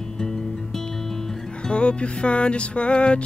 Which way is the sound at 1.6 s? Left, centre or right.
Left.